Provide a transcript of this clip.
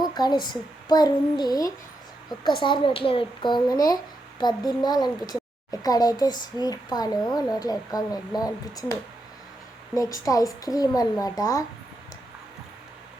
కానీ సూపర్ ఉంది. ఒక్కసారి నోట్లో పెట్టుకోగానే 10 తినాలనిపించింది. ఇక్కడైతే స్వీట్ పాను నోట్లో పెట్టుకోగానే ఎట్లా అనిపించింది. Next ice cream అనమాట.